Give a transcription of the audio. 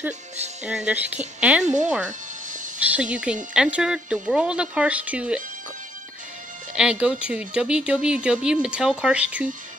And there's and more. So you can enter the world of Cars 2 and go to www.mattelcars2.